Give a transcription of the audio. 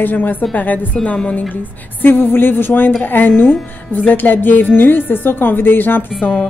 J'aimerais ça parader ça dans mon église. Si vous voulez vous joindre à nous, vous êtes la bienvenue. C'est sûr qu'on veut des gens qui sont